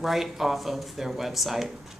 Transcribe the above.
right off of their website.